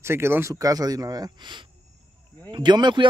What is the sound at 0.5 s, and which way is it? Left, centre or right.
Speech, right.